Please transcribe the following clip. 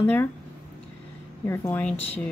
There, you're going to